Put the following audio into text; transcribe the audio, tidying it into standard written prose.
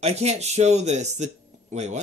I can't show this. Wait, what?